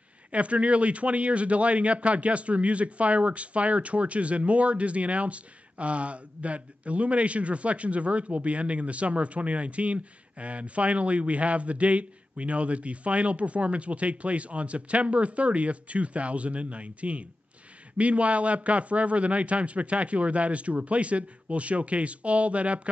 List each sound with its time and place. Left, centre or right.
0.3 s speech: right